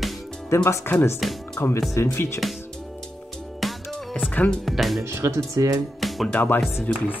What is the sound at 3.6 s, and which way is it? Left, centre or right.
Music, centre.